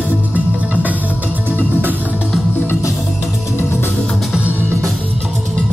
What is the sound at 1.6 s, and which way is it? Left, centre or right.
Music, right.